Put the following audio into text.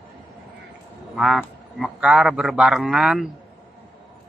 Mekar berbarengan.